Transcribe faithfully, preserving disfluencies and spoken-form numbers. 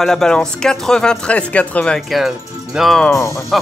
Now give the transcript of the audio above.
À la balance, quatre-vingt-treize quatre-vingt-quinze. Non.